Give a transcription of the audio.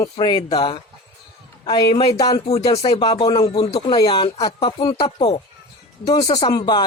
Freda, ay may daan po dyan sa ibabaw ng bundok na yan at papunta po doon sa Zambales.